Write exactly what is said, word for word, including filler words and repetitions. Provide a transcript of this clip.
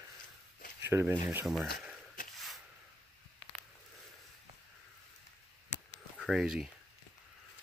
Should have been here somewhere. Crazy.